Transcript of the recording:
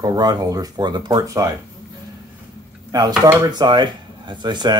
Rod holders for the port side. Now the starboard side, as I said,